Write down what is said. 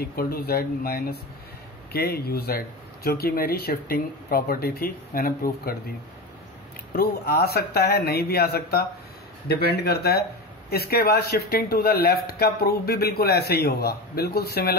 Equal to z minus k u z, जो कि मेरी शिफ्टिंग प्रॉपर्टी थी, मैंने प्रूव कर दी। प्रूव आ सकता है, नहीं भी आ सकता, डिपेंड करता है। इसके बाद shifting to the left का प्रूफ भी बिल्कुल ऐसे ही होगा, बिल्कुल सिमिलर।